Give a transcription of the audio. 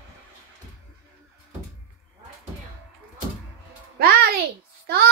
Rowdy, stop!